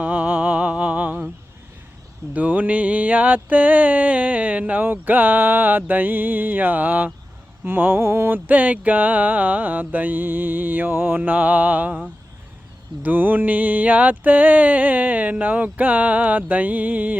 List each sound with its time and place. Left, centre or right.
0.0 s music: right
2.3 s music: right
7.6 s speech: right
8.4 s music: right
11.2 s music: right
13.0 s music: right